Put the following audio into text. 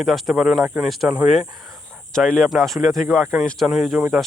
আসতে পারবেন আকরান স্ট্যান্ড হয়ে। চাইলে আপনি আশুলিয়া থেকেও আকরান স্ট্যান্ড হয়ে জমিতে।